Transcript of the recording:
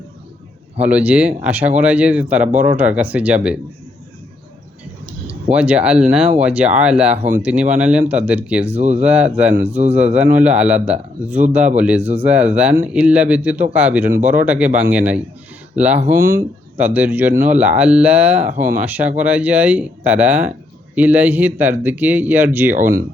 হলো যে আশা করা যায় যে তারা বড়টার কাছে যাবে। ওয়াজা আলনা ওয়াজা আলাহম, তিনি বানালেন তাদেরকে জুজাজান, জুজাজান হলো আলাদা, জুদা বলে জুজাজান, ইল্লা ব্যতীত কাবিরুন, বড়টাকে ভাঙে নাই। লাহুম তাদের জন্য, লাআল্লাহুম আশা করা যায় তারা, ইলাইহি তার দিকে, ইয়ারজিউন।